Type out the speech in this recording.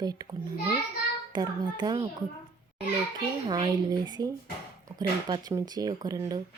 పెట్టుకున్నాను. తర్వాత ఒక లోకి ఆయిల్ వేసి ఒక రెండు పచ్చిమిర్చి, ఒక రెండు.